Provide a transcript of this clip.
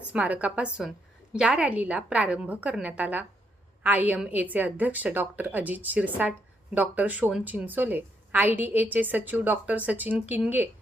स्मारकापासून या रॅलीला प्रारंभ करण्यात आला. IMAचे अध्यक्ष doctor Ajit Shirsat, doctor Shon Chinchole, IDAचे सचिव डॉक्टर सचिन किनगे.